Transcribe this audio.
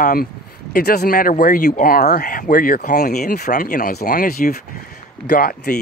It doesn't matter where you are, where you're calling in from, you know, as long as you've got